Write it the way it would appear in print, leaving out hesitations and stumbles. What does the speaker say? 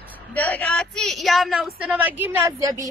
Delegaciji javna ustanova Gimnazija.